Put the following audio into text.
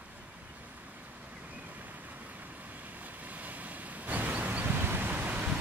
(no speech)